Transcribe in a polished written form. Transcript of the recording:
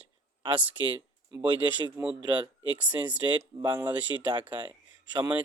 আজকের বৈদেশিক মুদ্রার এক্সচেঞ্জ রেট বাংলাদেশি টাকায়। সম্মানিত।